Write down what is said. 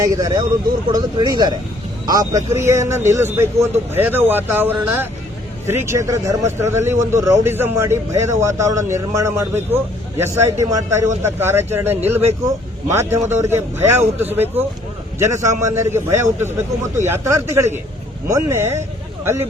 ಆಗಿದ್ದಾರೆ, ಅವರು ದೂರು ಕೊಡೋದಕ್ಕೆ ರೆಡಿ ಇದ್ದಾರೆ. ಆ ಪ್ರಕ್ರಿಯೆಯನ್ನ ನಿಲ್ಲಿಸಬೇಕು. ಒಂದು ಭಯದ ವಾತಾವರಣ ಶ್ರೀ ಕ್ಷೇತ್ರ ಧರ್ಮಸ್ಥಳದಲ್ಲಿ ಒಂದು ರೌಡಿಸಂ ಮಾಡಿ ಭಯದ ವಾತಾವರಣ ನಿರ್ಮಾಣ ಮಾಡಬೇಕು. ಎಸ್ಐಟಿ ಮಾಡ್ತಾ ಇರುವಂತಹ ಕಾರ್ಯಾಚರಣೆ ನಿಲ್ಲಬೇಕು. ಮಾಧ್ಯಮದವರಿಗೆ ಭಯ ಹುಟ್ಟಿಸಬೇಕು, ಜನಸಾಮಾನ್ಯರಿಗೆ ಭಯ ಹುಟ್ಟಿಸಬೇಕು ಮತ್ತು ಯಾತ್ರಾರ್ಥಿಗಳಿಗೆ ಮೊನ್ನೆ ಅಲ್ಲಿ.